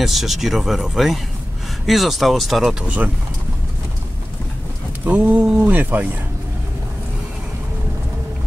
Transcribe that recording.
Ścieżki rowerowej i zostało starotorzem. Tu nie fajnie.